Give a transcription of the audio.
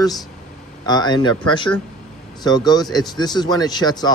And pressure. So it goes, this is when it shuts off.